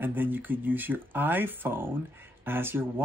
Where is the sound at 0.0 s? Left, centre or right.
Centre.